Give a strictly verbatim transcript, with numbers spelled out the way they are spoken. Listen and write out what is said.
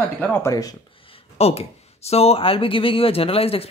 Particular operation. Okay, so I'll be giving you a generalized